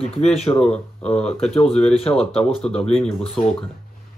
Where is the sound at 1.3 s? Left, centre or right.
Left.